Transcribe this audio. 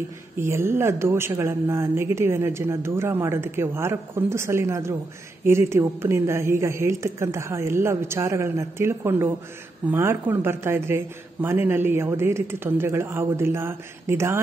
ಈ ಎಲ್ಲ ದೋಷಗಳನ್ನು, ನೆಗೆಟಿವ್ ಎನರ್ಜಿನ ದೂರ ಮಾಡೋದಕ್ಕೆ ವಾರಕ್ಕೊಂದು ಸಲಿನಾದರೂ ಈ ರೀತಿ ಉಪ್ಪಿನಿಂದ ಈಗ ಹೇಳ್ತಕ್ಕಂತಹ ಎಲ್ಲ ವಿಚಾರಗಳನ್ನು ತಿಳ್ಕೊಂಡು ಮಾಡ್ಕೊಂಡು ಬರ್ತಾಯಿದ್ರೆ ಮನೆಯಲ್ಲಿ ಯಾವುದೇ ರೀತಿ ತೊಂದರೆಗಳು ಆಗೋದಿಲ್ಲ. ನಿಧಾನ.